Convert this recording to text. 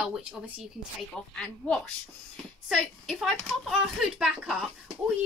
Which obviously you can take off and wash. So if I pop our hood back up, all you